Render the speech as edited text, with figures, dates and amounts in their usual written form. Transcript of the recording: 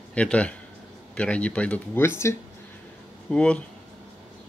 Это пироги пойдут в гости. Вот.